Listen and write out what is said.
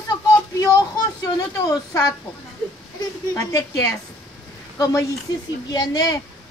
Sacó piojos, yo no te lo saco. Pate que es. Como dice, si viene.